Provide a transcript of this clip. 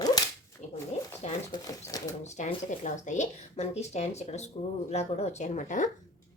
ఇదిగోండి, స్టాండ్స్ కూడా చూపిస్తాను. ఇదిగోండి, స్టాండ్స్ అయితే ఎట్లా వస్తాయి మనకి. స్టాండ్స్ ఇక్కడ స్క్రూ లా కూడా వచ్చాయన్నమాట.